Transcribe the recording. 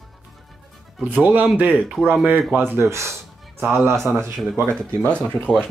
ბრძოლამდე თუ რამე გვაძლევს ძალას ან ასე შემდეგ, ვაკეთებთ იმას, ამ შემთხვევაში.